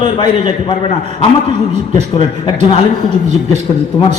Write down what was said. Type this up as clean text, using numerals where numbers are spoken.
বাইরে যেতে পারবে না। আমাকে যদি জিজ্ঞেস করেন, একজন আলেমকে যদি জিজ্ঞেস করেন তোমার